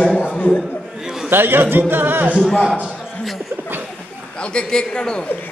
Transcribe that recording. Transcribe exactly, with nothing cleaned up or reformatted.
Tiger জিন্দা। কালকে cake কাটো।